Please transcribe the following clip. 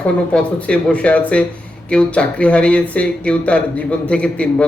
এখনো পথ চেয়ে বসে আছে, কেউ চাকরি হারিয়েছে, কেউ তার জীবন থেকে 3